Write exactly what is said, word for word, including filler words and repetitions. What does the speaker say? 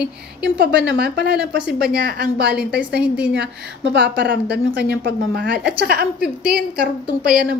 Yung pa ba naman, palalampasin ba niya ang Valentine's na hindi niya mapaparamdam yung kanyang pagmamahal? At saka ang fifteen, karugtong pa yan ng